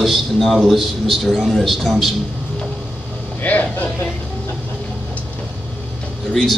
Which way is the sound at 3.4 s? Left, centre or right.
Left.